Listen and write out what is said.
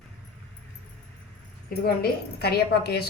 ఇదిగోండి కరివేపాకు.